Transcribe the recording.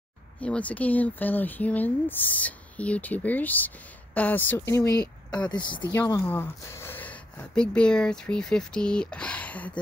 And once again, fellow humans, YouTubers. So anyway, this is the Yamaha Big Bear 350.